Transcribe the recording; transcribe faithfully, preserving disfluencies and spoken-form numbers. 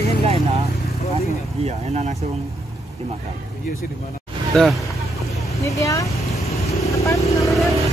Dingin nggak enak. Langsung, iya, enak langsung dimakan. Iya sih di mana? Tuh. Ini dia apa namanya?